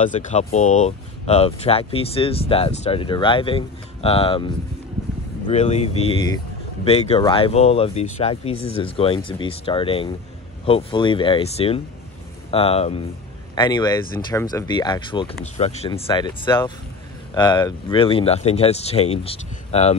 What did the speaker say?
Was a couple of track pieces that started arriving. Really the big arrival of these track pieces is going to be starting hopefully very soon. Anyways, in terms of the actual construction site itself, really nothing has changed.